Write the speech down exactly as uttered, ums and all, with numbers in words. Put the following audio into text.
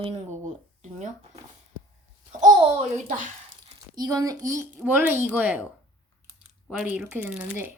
보이는 거거든요. 어, 여기 있다. 이거는 이 원래 이거예요. 원래 이렇게 됐는데.